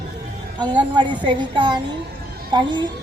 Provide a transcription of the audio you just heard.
अंगणवाडी सेविका आणि काही.